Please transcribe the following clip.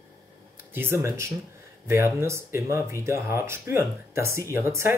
Diese Menschen werden es immer wieder hart spüren, dass sie ihre Zeit